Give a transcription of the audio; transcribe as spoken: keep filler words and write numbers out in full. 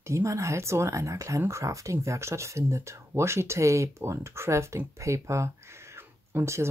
Die man halt so in einer kleinen Crafting-Werkstatt findet. Washi-Tape und Crafting Paper und hier so.